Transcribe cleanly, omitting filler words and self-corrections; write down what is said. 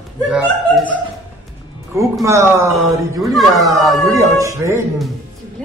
Da ist, guck mal, die Julia. Julia aus Schweden.